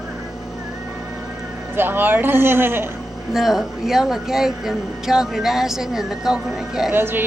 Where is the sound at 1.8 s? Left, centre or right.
Right.